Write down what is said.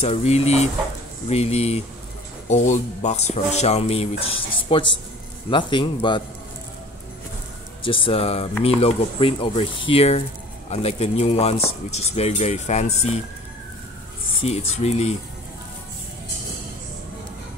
A really, really old box from Xiaomi, which sports nothing but just a Mi logo print over here, unlike the new ones, which is very, very fancy. See, it's really